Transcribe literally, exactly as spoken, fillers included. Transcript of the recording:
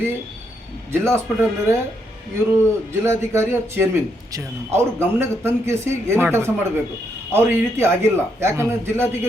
ಜಿಲ್ಲಾ ಹಾಸ್ಪಿಟಲ್ ಅಂದರೆ ಇವರು ಜಿಲ್ಲಾಧಿಕಾರಿ, ಚೇರ್ಮನ್, ಅವ್ರ ಗಮನಕ್ಕೆ ತಂದು ಕೇಸಿ ಏನೇ ಕೆಲಸ ಮಾಡಬೇಕು. ಅವ್ರು ಈ ರೀತಿ ಆಗಿಲ್ಲ. ಯಾಕಂದ್ರೆ ಜಿಲ್ಲಾಧಿಕಾರಿ.